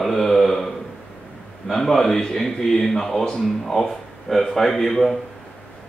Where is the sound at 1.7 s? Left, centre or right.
Centre.